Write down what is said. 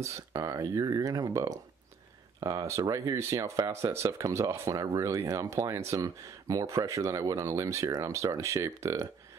You're gonna have a bow. So right here you see how fast that stuff comes off when I'm applying some more pressure than I would on the limbs here, and I'm starting to shape the